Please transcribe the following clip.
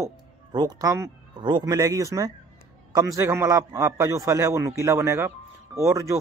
रोकथाम रोक मिलेगी उसमें, कम से कम आपका जो फल है वो नुकीला बनेगा और जो।